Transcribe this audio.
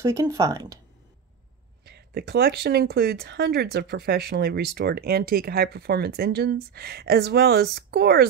We can find. The collection includes hundreds of professionally restored antique high-performance engines, as well as scores